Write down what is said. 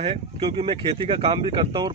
है, क्योंकि मैं खेती का काम भी करता हूँ। और